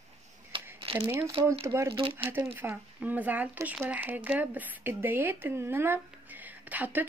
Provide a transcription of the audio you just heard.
تمام. فقلت برضو هتنفع، ما زعلتش ولا حاجة، بس اتضايقت ان أنا اتحطيت.